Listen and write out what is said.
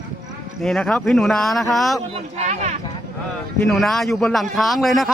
นี่นะครับ พี่หนูนานะครับ พี่หนูนาอยู่บนหลังช้างเลยนะครับ